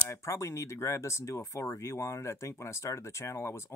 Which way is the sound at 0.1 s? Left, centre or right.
Left.